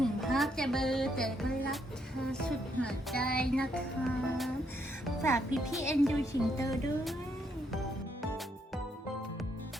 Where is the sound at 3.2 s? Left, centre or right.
Left.